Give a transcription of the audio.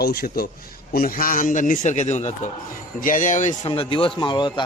पाऊस येतो, म्हणून हा अंदाज निसर्ग देऊन जातो. ज्या ज्यावेळेस समजा दिवस मावळत.